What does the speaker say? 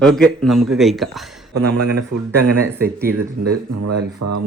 Okay, നമുക്ക് കഴിക്കാം. അപ്പോൾ നമ്മളങ്ങനെ ഫുഡ് അങ്ങനെ സെറ്റ് ചെയ്തിട്ടുണ്ട്. നമ്മൾ അൽഫാം.